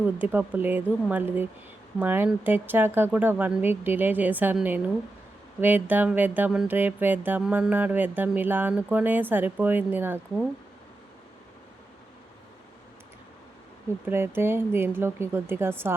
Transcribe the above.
ఉద్దిపప్పు లేదు. మళ్ళీ మా ఆయన తెచ్చాక కూడా 1 వీక్ డిలే చేశాను నేను. వేద్దాం వేద్దామని రేపు వేద్దాం, మర్నాడు వేద్దాం ఇలా అనుకునే సరిపోయింది నాకు. ఇప్పుడైతే దీంట్లోకి కొద్దిగా.